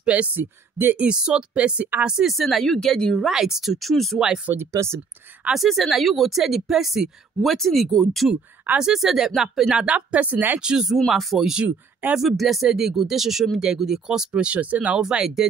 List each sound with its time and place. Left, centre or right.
0.0 s speech: right
0.4 s speech: right
1.0 s speech: centre
2.3 s speech: centre
3.3 s speech: centre
4.6 s speech: right
5.5 s speech: centre
8.7 s speech: centre
9.8 s speech: right
10.6 s speech: centre
11.0 s speech: centre; by 15.0 s right
15.0 s speech: centre